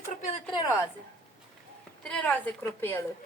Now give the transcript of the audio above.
Кропили три рази. Три рази кропили.